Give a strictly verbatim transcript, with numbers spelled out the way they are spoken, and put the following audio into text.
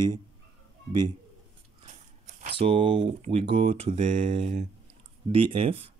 B. So we go to the D F.